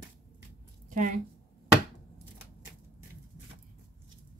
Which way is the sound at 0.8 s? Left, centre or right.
Right.